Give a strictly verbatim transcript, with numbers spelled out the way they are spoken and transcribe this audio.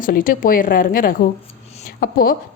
சொல்லிட்டு போயிடுறாருங்க ரகு. அப்போது.